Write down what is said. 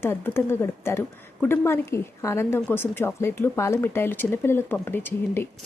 అద్భుతంగా గడుపుతారు. కుటుంబానికి ఆనందం కోసం చాక్లెట్లు, పాల మిఠాయిలు చిన్నపిల్లలకు పంపిణీ చేయండి.